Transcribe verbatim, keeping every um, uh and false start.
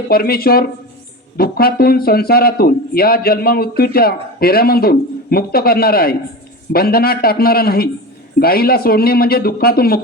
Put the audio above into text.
परमेश्वर दुःखातून, संसारातून, या जन्ममृत्यूच्या फेऱ्यामधून मुक्त करणारा आहे, बंधनात टाकणारा नाही. गायीला सोडणे म्हणजे दुःखातून मुक्त.